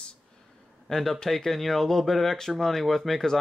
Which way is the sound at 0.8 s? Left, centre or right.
Centre.